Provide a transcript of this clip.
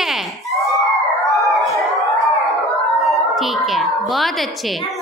है, ठीक है, बहुत अच्छे।